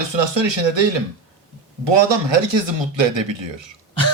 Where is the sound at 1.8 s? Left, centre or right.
Right.